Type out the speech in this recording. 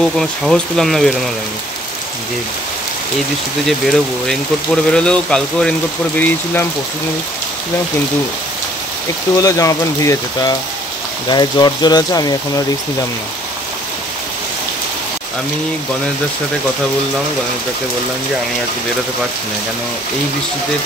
কোনো সাহস পেলাম না বেরোনোর আমি, যে এই বৃষ্টিতে যে বেরোবো। রেনকোট পরে বেরোলেও, কালকেও রেনকোট পরে বেরিয়েছিলাম, পরশু দিন ছিলাম, কিন্তু একটু হলেও জামা প্যান্ট ভিজেছে। তা গায়ে জ্বর জ্বর আছে, আমি এখন আর রিস্ক নিলাম না। আমি গণেশদার সাথে কথা বললাম, গণেশদাকে বললাম যে আমি আজকে বেরোতে পারছি না, কেন এই বৃষ্টিতে।